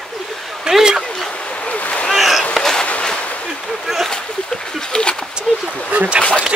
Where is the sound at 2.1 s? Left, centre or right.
Centre.